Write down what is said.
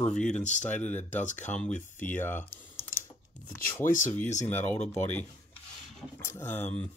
Reviewed and stated, it does come with the choice of using that older body.